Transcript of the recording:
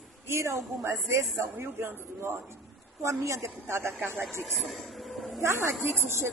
Ir algumas vezes ao Rio Grande do Norte com a minha deputada Carla Dickson. Carla Dickson chegou.